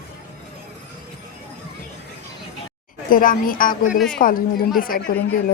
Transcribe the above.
तर आम्ही अगोदरच कॉलेजमधून डिसाईड करून गेलो.